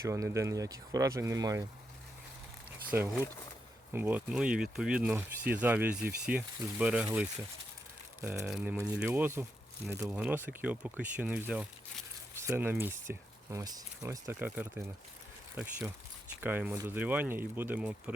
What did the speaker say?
Ніде ніяких вражень немає. Все good. Вот. Ну і відповідно всі зав'язі всі збереглися. Ні моніліозу, ні довгоносик його поки що не взяв. Все на місці. Ось така картина. Так що чекаємо дозрівання і будемо.